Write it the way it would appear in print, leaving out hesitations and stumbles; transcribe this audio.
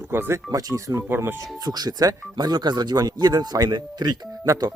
Glukozy, macie insulinoporność, cukrzycę. Mariolka zdradziła jeden fajny trik na to.